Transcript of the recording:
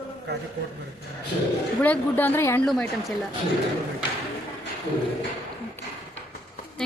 Khadi coat ಬರುತ್ತೆ. ಗುಳೇದ ಗುಡ್ಡ ಅಂದರೆ ಹ್ಯಾಂಡ್ಲೂಮ್ ಐಟಮ್ಸ್ ಎಲ್ಲ.